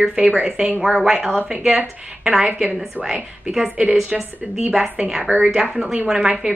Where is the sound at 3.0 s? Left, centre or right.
Right.